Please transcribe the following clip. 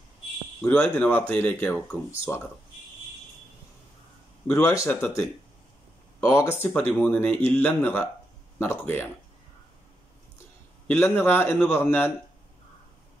ഗുരുവായൂർ ദിനവാർത്തയിലേക്ക് ഏവർക്കും സ്വാഗതം. ഗുരുവായൂർ ക്ഷേത്രത്തിൽ ഓഗസ്റ്റ് 13-ന് ഇല്ലംനിറ നടക്കുകയാണ്. ഇല്ലംനിറ എന്ന് പറഞ്ഞാൽ